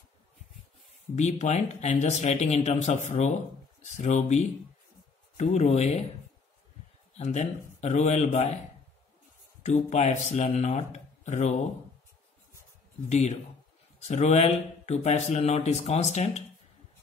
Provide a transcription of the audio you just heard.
B point, I am just writing in terms of rho, rho B to rho A, and then rho L by 2 pi epsilon naught rho d rho. So rho L 2 pi epsilon naught is constant.